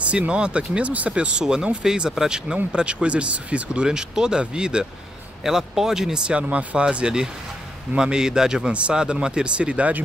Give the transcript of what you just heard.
Se nota que mesmo se a pessoa não praticou exercício físico durante toda a vida, ela pode iniciar numa fase ali, numa meia-idade avançada, numa terceira idade.